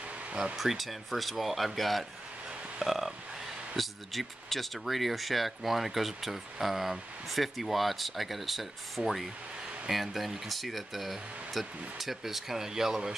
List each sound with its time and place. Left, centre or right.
0.3 s speech: right
0.6 s speech: centre